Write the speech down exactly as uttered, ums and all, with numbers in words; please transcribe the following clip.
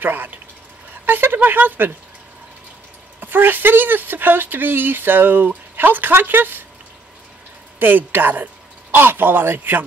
I said to my husband, for a city that's supposed to be so health conscious, they've got an awful lot of junk.